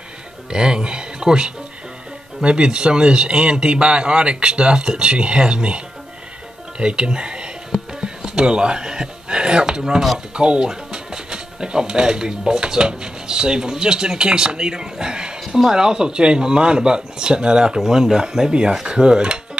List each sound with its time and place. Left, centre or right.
0.5 s speech: centre
6.8 s speech: right